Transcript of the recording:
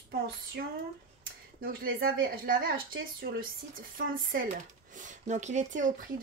Suspension. Donc je l'avais acheté sur le site Fancel. Donc il était au prix